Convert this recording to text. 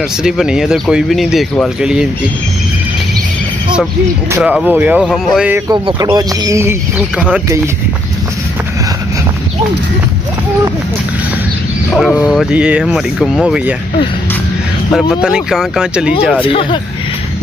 Nursery बनी है, इधर कोई भी नहीं देखभाल के लिए इनकी, सब खराब हो गया। हम एक को पकड़ो जी, वो कहाँ गई? और जी ये हमारी गुम हो गई है और पता नहीं कहाँ कहाँ चली जा रही है।